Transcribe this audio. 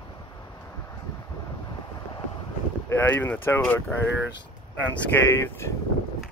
Yeah, even the tow hook right here is unscathed.